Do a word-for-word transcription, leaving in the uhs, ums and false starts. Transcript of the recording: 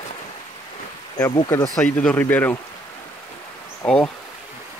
É a boca da saída do Ribeirão. Ó.